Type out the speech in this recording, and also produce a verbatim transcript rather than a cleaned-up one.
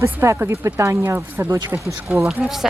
Безпекові питання в садочках і школах. Ну, все.